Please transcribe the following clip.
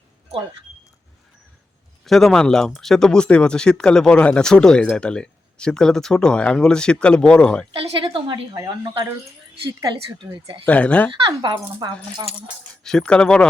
কলা। সে তো মানলাম, সে তো বুঝতেই পারছো শীতকালে বড় হয় না, ছোট হয়ে যায়। তাহলে শীতকালে তো ছোট হয়, আমি বলেছি শীতকালে বড় হয়। তাহলে সেটা তোমারই হয়, অন্য কারোর শীতকালে ছোট হয়ে যায়। তাই না? আমি পারবো না, পারবো না, পারবো না। শীতকালে বড়।